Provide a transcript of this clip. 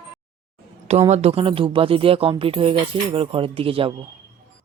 তো আমার দোকানে ধূপবাতি দেওয়া কমপ্লিট হয়ে গেছে, এবার ঘরের দিকে যাব।